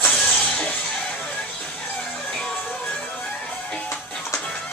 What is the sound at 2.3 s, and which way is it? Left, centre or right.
Music, centre.